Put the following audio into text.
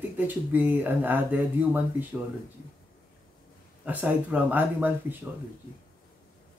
Think that should be an added human physiology aside from animal physiology.